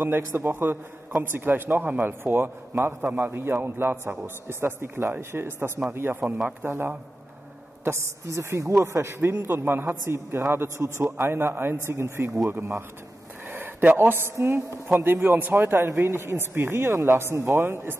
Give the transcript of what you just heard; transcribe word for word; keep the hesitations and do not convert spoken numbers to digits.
Nächste Woche kommt sie gleich noch einmal vor, Martha, Maria und Lazarus. Ist das die gleiche? Ist das Maria von Magdala? Dass diese Figur verschwimmt und man hat sie geradezu zu einer einzigen Figur gemacht. Der Osten, von dem wir uns heute ein wenig inspirieren lassen wollen, ist